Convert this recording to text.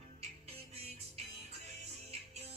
It makes me crazy.